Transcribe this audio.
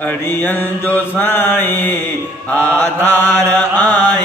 اڙين جو سائين آڌار.